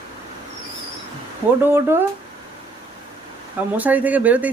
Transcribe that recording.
ওঠো ওঠো, আর মশারি থেকে বেরোতে।